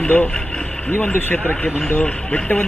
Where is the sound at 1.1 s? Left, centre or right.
Left.